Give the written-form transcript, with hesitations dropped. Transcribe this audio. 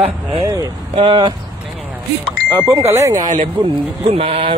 เฮ้ย เออ ผมก็แลง่ายแหละ คุณมา